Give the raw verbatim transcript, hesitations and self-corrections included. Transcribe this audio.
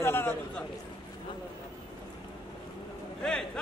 झाला ना तुमचा.